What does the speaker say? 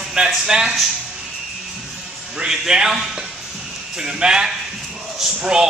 From that snatch, bring it down to the mat, sprawl.